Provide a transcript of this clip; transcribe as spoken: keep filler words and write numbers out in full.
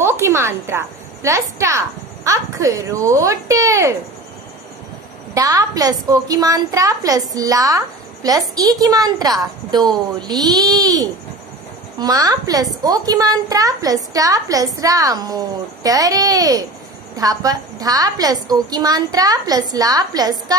ओ की मात्रा प्लस टा अखरोट। डा प्लस ओ की मात्रा प्लस ला प्लस ई की मात्रा डोली। मा प्लस ओ की मात्रा प्लस टा प्लस रा मोटर। धा धा प्लस ओ की मात्रा प्लस ला प्लस का।